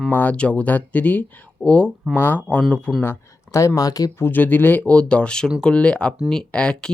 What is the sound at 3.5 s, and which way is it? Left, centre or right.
Speech, left.